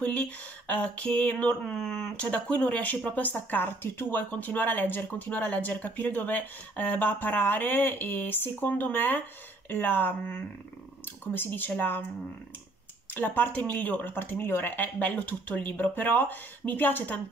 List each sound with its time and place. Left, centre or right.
0.0 s speech: centre
1.6 s speech: centre; by 12.0 s left
13.1 s speech: left